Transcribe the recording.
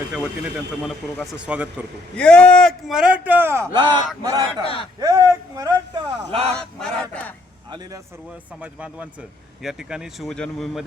वतीने त्यांचं मनपूर्वक असं स्वागत करतो. एक मराठा लाख मराठा, एक मराठा लाख मराठा. आलेल्या सर्व समाज बांधवांचं या ठिकाणी शिवजन्मभूमीमध्ये.